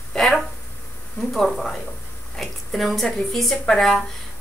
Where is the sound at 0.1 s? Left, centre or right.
Centre.